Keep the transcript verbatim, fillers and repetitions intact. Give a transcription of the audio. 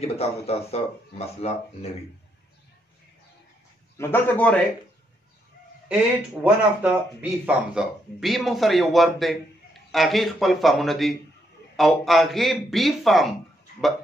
کې به تاسو ته څه مسله نه وي. نو دلته ګورئ، eight one of the be forms. Be موږ سره یو verb دی، هغې خپل فارمونه دي او هغې be form.